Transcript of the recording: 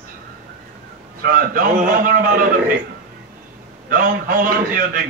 That's right. Don't bother about other people. Don't hold on to your dignity.